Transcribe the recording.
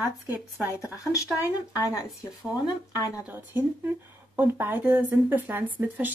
Artscape zwei Drachensteine. Einer ist hier vorne, einer dort hinten und beide sind bepflanzt mit verschiedenen.